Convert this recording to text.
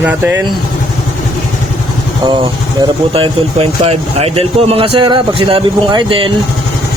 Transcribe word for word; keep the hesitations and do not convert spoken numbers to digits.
Natin. Oh, meron po tayong twelve point five. Idle po mga sir, ha? Pag sinabi pong idle,